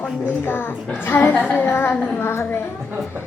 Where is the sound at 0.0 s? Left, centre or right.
Centre.